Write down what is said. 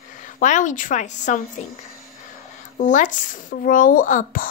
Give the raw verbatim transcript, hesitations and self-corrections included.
Why don't we try something? Let's throw a